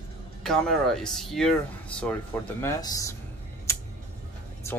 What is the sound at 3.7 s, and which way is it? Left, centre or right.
Tick-tock, centre.